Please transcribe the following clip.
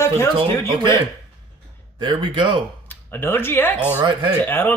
That counts, dude. You win. There we go. Another GX. All right, hey. To add on.